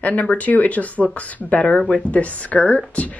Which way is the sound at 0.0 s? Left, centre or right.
Left.